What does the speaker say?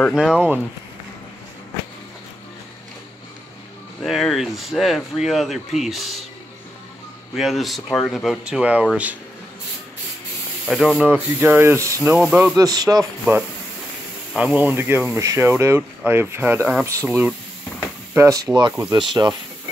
Now, and there is every other piece. We had this apart in about 2 hours. I don't know if you guys know about this stuff, but I'm willing to give them a shout out. I have had absolute best luck with this stuff.